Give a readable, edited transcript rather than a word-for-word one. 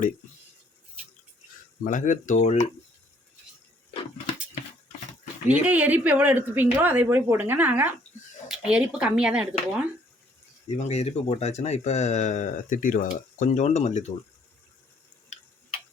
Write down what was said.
மிளகுத்தூள். நீங்கள் எரிப்பு எவ்வளோ எடுத்துப்பீங்களோ அதே போல் போடுங்க. நாங்கள் எரிப்பு கம்மியாக தான் எடுத்துப்போம். இவங்க எரிப்பு போட்டாச்சுன்னா இப்போ திட்டிடுவாங்க. கொஞ்சோண்டு மல்லித்தூள்.